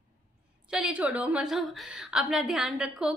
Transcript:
चलिए छोड़ो, मतलब अपना ध्यान रखो।